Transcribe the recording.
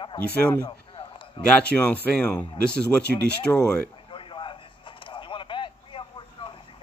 You feel me? Got you on film. This is what you destroyed.